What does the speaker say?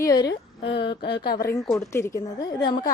ഈ ഒരു കവറിങ് കൊടുത്തിരിക്കുന്നത്. ഇത് നമുക്ക്